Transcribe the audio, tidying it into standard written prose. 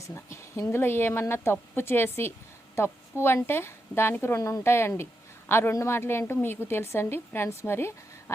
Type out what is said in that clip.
ఇందులో ఏమన్నా తప్పు చేసి, తప్పు అంటే దానికి రెండు ఉంటాయండి. ఆ రెండు మాటలు ఏంటో మీకు తెలుసండి ఫ్రెండ్స్. మరి.